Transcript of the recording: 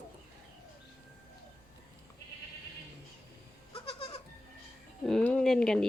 เล่นกัน